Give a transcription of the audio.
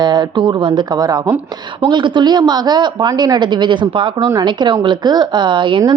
Tour வந்து cover ஆகும். உங்களுக்கு துல்லியமாக பாண்டிய நாடு திவ்யதேசம் பார்க்கணும்னு நினைக்கிறவங்களுக்கு எந்தெந்த